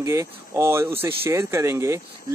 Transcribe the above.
और उसे शेयर करेंगे।